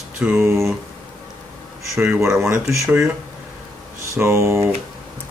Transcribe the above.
To show you what I wanted to show you. So.